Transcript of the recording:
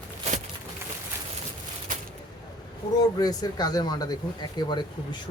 পুরো ড্রেসের কাজের মানটা দেখুন, একেবারে খুবই।